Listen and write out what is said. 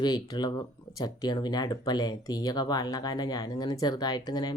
വെയിറ്റുള്ള ചട്ടിയാണ്. പിന്നെ അടുപ്പല്ലേ, തീയൊക്കെ പാളണ കാരണം ഞാനിങ്ങനെ ചെറുതായിട്ടിങ്ങനെ.